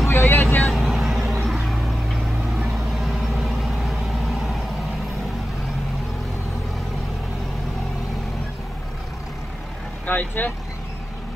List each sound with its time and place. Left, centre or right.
0.1 s vehicle: left
0.6 s vehicle: centre
3.0 s vehicle: centre
10.0 s vehicle: left